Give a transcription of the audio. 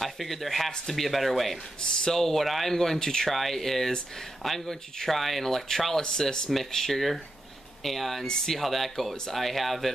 I figured there has to be a better way. So what I'm going to try is I'm going to try an electrolysis mixture and see how that goes. I have it.